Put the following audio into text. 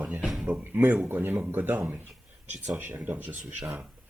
Nie? Bo mył go, nie mógł go domyć. Czy coś, jak dobrze słyszałem.